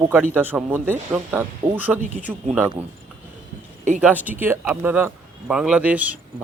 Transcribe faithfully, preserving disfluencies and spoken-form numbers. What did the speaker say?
উপকারিতা সম্বন্ধে এবং তার ঔষধি কিছু গুণাগুণ। এই গাছটিকে আপনারা বাংলাদেশ।